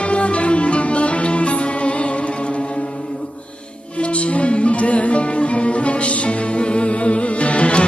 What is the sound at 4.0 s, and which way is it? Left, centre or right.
Music, left.